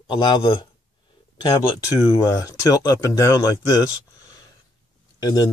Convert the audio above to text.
Allow the tablet to tilt up and down like this, and then